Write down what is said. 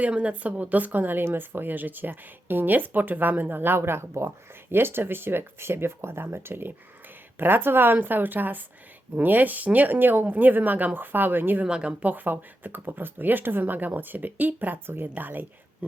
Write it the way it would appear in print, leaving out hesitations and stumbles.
Nad sobą, doskonalimy swoje życie i nie spoczywamy na laurach, bo jeszcze wysiłek w siebie wkładamy, czyli pracowałem cały czas, nie wymagam chwały, nie wymagam pochwał, tylko po prostu jeszcze wymagam od siebie i pracuję dalej.